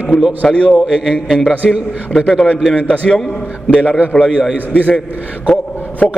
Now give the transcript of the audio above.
Salido en Brasil respecto a la implementación de las reglas por la vida. Dice,